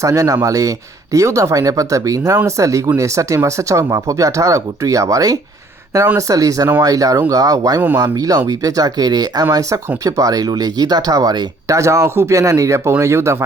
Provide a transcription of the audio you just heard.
စာမျက်နှာမှာလည်းဒီရုပ်သံဖိုင်နဲ့ပတ်သက်ပြီး2024ခုနှစ်စက်တင်ဘာ16မှာဖော်ပြထားတာကိုတွေ့ရပါတယ်။2024ဇန်နဝါရီလတုန်းကဝိုင်းပေါ်မှာမီးလောင်ပြီးပျက်ကျခဲ့တဲ့ MI 7ဖြစ်ပါတယ်လို့လည်းရေးသားထားပါတယ်။ဒါကြောင့်အခုပြန့်နှံ့နေတဲ့ပုံနဲ့ရုပ်သံဖိုင်